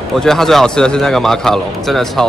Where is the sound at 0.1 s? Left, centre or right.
Centre.